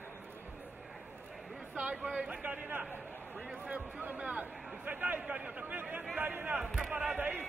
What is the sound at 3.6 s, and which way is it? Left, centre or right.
Speech, right.